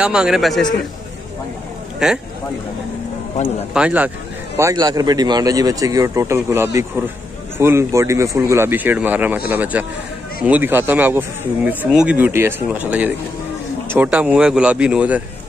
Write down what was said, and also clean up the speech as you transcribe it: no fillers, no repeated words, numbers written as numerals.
क्या मांग रहे हैं पैसे इसके? हैं? 5 लाख। 5 लाख रुपए डिमांड है जी बच्चे की। और टोटल गुलाबी खुर, फुल बॉडी में फुल गुलाबी शेड मार रहा है माशाल्लाह बच्चा। मुंह दिखाता हूँ मैं आपको, मुंह की ब्यूटी है इसकी माशाल्लाह। ये देखिए, छोटा मुंह है, गुलाबी नोज है।